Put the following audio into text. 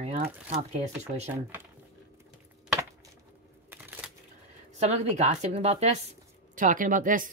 Yeah, complicated situation. Someone could be gossiping about this, talking about this.